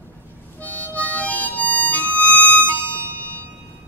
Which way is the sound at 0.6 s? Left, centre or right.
Left.